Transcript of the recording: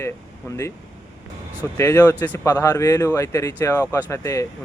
ఉంది. సో తేజ వచ్చేసి 16,000 అయితే రీచ్ అయ్యే అవకాశం అయితే.